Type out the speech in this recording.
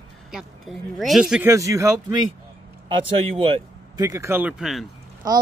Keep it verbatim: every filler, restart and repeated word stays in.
Got the eraser. Just because you helped me, I'll tell you what. Pick a color pen.